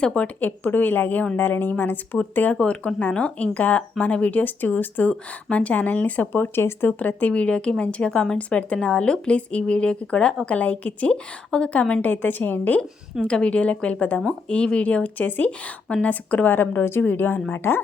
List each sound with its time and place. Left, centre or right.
0.0 s speech: left
0.3 s speech: left
2.6 s speech: left
7.0 s speech: left
11.1 s speech: centre
12.1 s speech: left
13.2 s speech: left
17.5 s speech: left